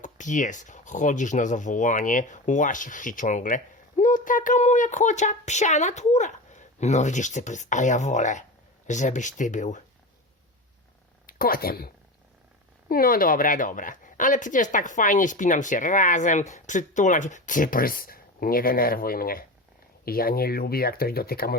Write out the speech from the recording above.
Pies, chodzisz na zawołanie, łasisz się ciągle. No taka moja kocia psia natura. No widzisz, Cyprys, a ja wolę, żebyś ty był kotem. No dobra, dobra, ale przecież tak fajnie śpinam się razem, przytulam się. Cyprys, nie denerwuj mnie. Ja nie lubię, jak ktoś dotyka moją